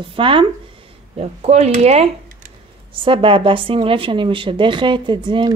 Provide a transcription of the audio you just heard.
השפם, והכל יהיה סבבה. שימו לב שאני משדכת את זה.